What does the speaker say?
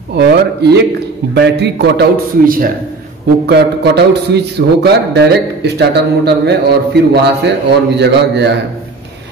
और एक battery cutout switch है, वो कटआउट स्विच होकर direct starter motor में और फिर वहां से और भी जगह गया है।